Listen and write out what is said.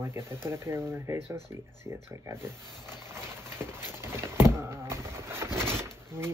Like if I put up here where my face was, yeah, see, that's what I gotta do.